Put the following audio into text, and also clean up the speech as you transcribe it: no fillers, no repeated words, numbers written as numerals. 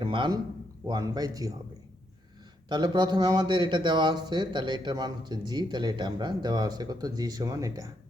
মান 1 বাই জি হবে। তাহলে প্রথমে আমাদের এটা দেওয়া আছে, তাহলে এটার মান হচ্ছে জি। তাহলে এটা আমরা দেওয়া আছে কত? জি সমান এটা।